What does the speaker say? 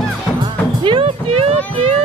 Tiup, tiup, tiup.